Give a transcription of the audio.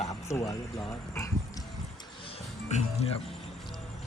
3 ตัวเรียบร้อย นี่ครับ